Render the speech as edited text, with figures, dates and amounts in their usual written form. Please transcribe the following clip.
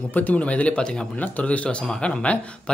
33 வயதிலே பார்த்தீங்க அப்படின்னா துரதிருஷ்டவசமாக நம்ம